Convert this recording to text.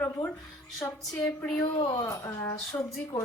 প্রভুর সবচেয়ে প্রিয় সবজি।